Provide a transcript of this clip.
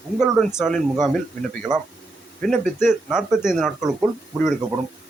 உங்களுடன் ஸ்டாலின் முகாமில் விண்ணப்பிக்கலாம். விண்ணப்பித்து 45 நாட்களுக்குள் முடிவெடுக்கப்படும்.